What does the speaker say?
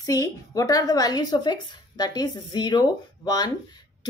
See, what are the values of x? That is 0, 1,